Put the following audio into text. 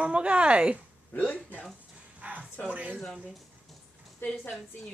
Normal guy. Really? No. It's totally a zombie. They just haven't seen you.